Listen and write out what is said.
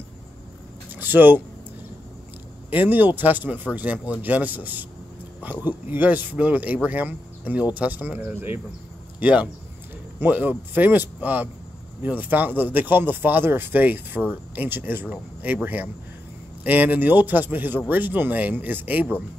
So, in the Old Testament, for example, in Genesis, you guys familiar with Abraham in the Old Testament? Yeah, it's Abram. Yeah. Famous, you know, they call him the father of faith for ancient Israel, Abraham. And in the Old Testament, his original name is Abram.